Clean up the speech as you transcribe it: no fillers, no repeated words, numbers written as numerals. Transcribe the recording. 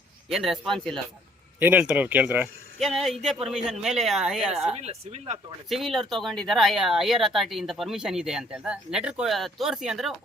ಏನು ರೆಸ್ಪಾನ್ಸ್ ಇಲ್ಲ ಸರ್. ಏನ್ ಹೇಳ್ತಾರೆ ಅವ್ರು ಕೇಳಿದ್ರೆ? ಏನು ಇದೇ ಪರ್ಮಿಷನ್ ಮೇಲೆ ಸಿವಿಲ್ ಅವ್ರು ತಗೊಂಡಿದ್ದಾರೆ, ಹೈಯರ್ ಅಥಾರಿಟಿಯಿಂದ ಪರ್ಮಿಷನ್ ಇದೆ ಅಂತ ಹೇಳ್ದ. ಲೆಟರ್ ತೋರಿಸಿ ಅಂದ್ರೆ.